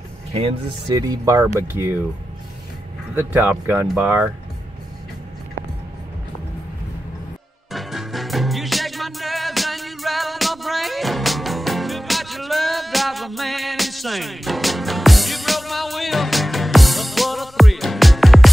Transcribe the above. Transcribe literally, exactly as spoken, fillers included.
Kansas City Barbecue, the Top Gun Bar. You shake my nerves and you rattle my brain. Too much love drives a man insane. You broke my will, but what a thrill.